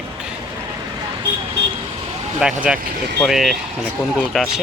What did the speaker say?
দেখা যাক এরপরে মানে কোন গরুটা আসে।